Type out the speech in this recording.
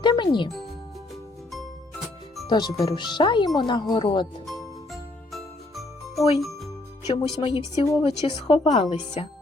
Мені. Тож вирушаємо на город. Ой, чомусь мої всі овочі сховалися.